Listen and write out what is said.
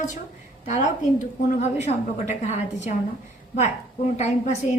আছো, তারাও কিন্তু কোনোভাবেই সম্পর্কটাকে হারাতে চাও না বা কোনো টাইম পাসে।